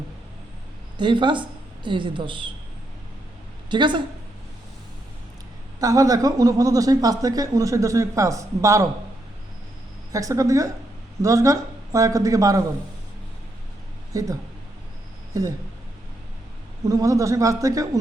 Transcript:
এই 5, এই যে 10, ঠিক আছে? তাহলে দেখো 49.5 থেকে 59.5, 12, এক্স অক্ষের দিকে 10 ঘর, ওয়াই অক্ষের দিকে 12 ঘর। এই তো, এই যে 49.5 থেকে।